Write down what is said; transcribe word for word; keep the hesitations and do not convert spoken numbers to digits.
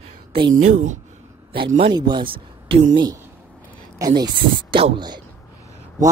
They knew that money was due me, and they stole it.